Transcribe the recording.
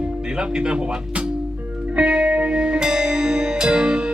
ดีแล้วปีเตอร์พวัต